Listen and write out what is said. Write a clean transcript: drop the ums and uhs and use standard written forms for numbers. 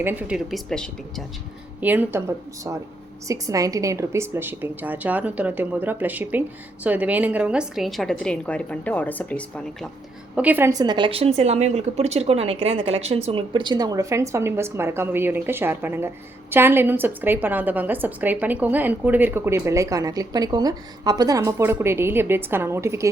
₹750 plus shipping charge. 750, sorry, ₹699 plus shipping charge. 699 ரூபா plus shipping. So இது வேணுங்கிறவங்க screenshot எடுத்துகிட்டு என்கொயரி பண்ணிட்டு ஆர்டர்ஸை ப்ளேஸ் பண்ணிக்கலாம். ஓகே ஃப்ரெண்ட்ஸ், இந்த கலெக்ஷன்ஸ் எல்லாமே உங்களுக்கு பிடிச்சிருக்கும்னு நினைக்கிறேன். இந்த கலெக்ஷன்ஸ் உங்களுக்கு பிடிச்சிருந்தா உங்களோட ஃப்ரெண்ட்ஸ், ஃபேமிலி மெம்பர்ஸ்க்கு மறக்காம வீடியோ லிங்கை ஷேர் பண்ணுங்கள். சேனல் இன்னும் சப்ஸ்கிரைப் பண்ணாதவங்க சப்ஸ்கிரைப் பண்ணிக்கோங்க. அண்ட் கூடவே இருக்கக்கூடிய பெல் ஐக்கானை கிளிக் பண்ணிக்கோங்க. அப்போ தான் நம்ம போடக்கூடிய டெய்லி அப்டேட்ஸ்க்கான நோட்டிஃபிகேஷன்.